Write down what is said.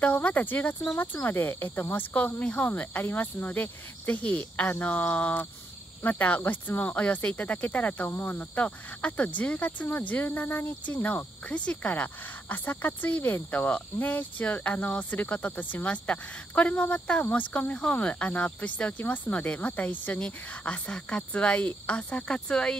まだ10月の末まで、申し込みフォームありますので、ぜひ、またご質問お寄せいただけたらと思うのと、あと10月の17日の9時から朝活イベントをね、することとしました。これもまた申し込みフォーム、アップしておきますので、また一緒に朝活はいい、朝活はいい。